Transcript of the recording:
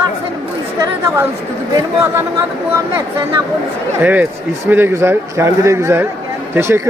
Seni bu işlere de alıştırdı. Benim oğlanın adı Muhammed. Senden konuşuyor. Evet, ismi de güzel, kendi de güzel. Teşekkür.